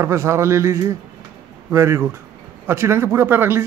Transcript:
पे सहारा ले लीजिए। वेरी गुड, अच्छी ढंग से पूरा पैर रख लीजिए।